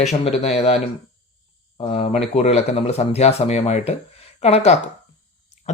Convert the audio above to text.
ശേഷം വരുന്ന ഏതാനും മണിക്കൂറുകളൊക്കെ നമ്മൾ സന്ധ്യാസമയമായിട്ട് കണക്കാക്കും.